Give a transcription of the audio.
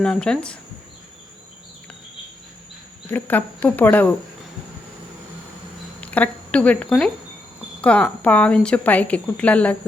Friends. ఇప్పుడు cup పొడవు correct పెట్టుకుని ఒక పావించు పైకి కుట్లల్లోకి.